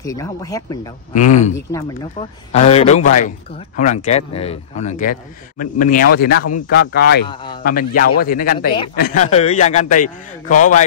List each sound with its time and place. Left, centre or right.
0.0 s speech: centre
1.1 s speech: left
1.7 s speech: centre